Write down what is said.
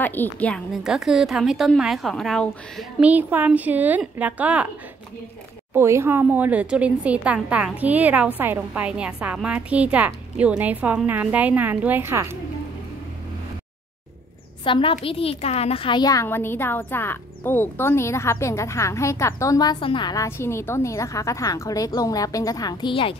อีกอย่างหนึ่งก็คือทำให้ต้นไม้ของเรามีความชื้นแล้วก็ ปุ๋ยฮอร์โมนหรือจุลินทรีย์ต่างๆที่เราใส่ลงไปเนี่ยสามารถที่จะอยู่ในฟองน้ำได้นานด้วยค่ะ สำหรับวิธีการนะคะอย่างวันนี้เราจะปลูกต้นนี้นะคะเปลี่ยนกระถางให้กับต้นวาสนาราชินีต้นนี้นะคะกระถางเขาเล็กลงแล้วเป็นกระถางที่ใหญ่